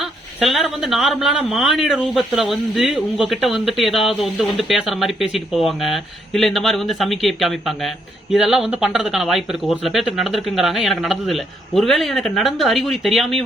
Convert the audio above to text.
சில நேரம் வந்து நார்மலான மானிட ரூபத்துல வந்து உங்ககிட்ட வந்துட்டு ஏதாவது வந்து வந்து பேசுற மாதிரி பேசிட்டு போவாங்க, இல்ல இந்த மாதிரி வந்து சமிக்கை காமிப்பாங்க. இதெல்லாம் வந்து பண்றதுக்கான வாய்ப்பு இருக்கு. ஒரு சில பேர்த்துக்கு நடந்திருக்குங்கிறாங்க, எனக்கு நடந்தது இல்லை. ஒருவேளை எனக்கு நடந்த அறிகுறி தெரியாமையும்.